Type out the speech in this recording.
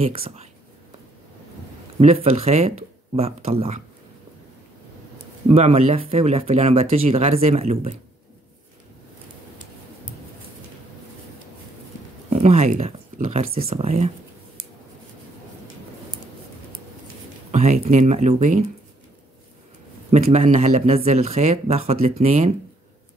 هيك صبايا، بلف الخيط بطلعها، بعمل لفة ولفة لأنه بتجي الغرزة مقلوبة. وهاي الغرزة صبايا، وهاي اتنين مقلوبين. مثل ما قلنا هلا بنزل الخيط، باخد الاثنين.